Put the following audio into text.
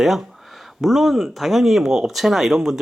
물론 당연히 뭐 업체나 이런 분들.